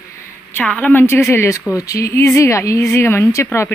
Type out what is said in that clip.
చాలా మంచిగా సేల్ చేసుకోవచ్చు, ఈజీగా ఈజీగా మంచి ప్రాఫిట్.